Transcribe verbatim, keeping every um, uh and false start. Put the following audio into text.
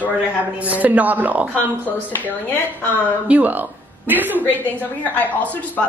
Storage, I haven't even It's phenomenal. Come close to feeling it. Um, You will. We have some great things over here. I also just bought